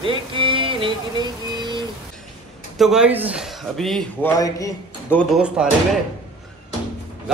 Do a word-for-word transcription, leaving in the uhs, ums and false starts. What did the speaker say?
निकी निकी निकी। तो गाइज अभी हुआ है कि दो दोस्त आ रहे मेरे।